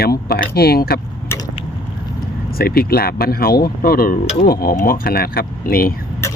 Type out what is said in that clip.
ยำป๋าแห้งครับ ใส่พริกลาบบ้านเฮา โอ้โห หอมเหมาะขนาดครับ นี่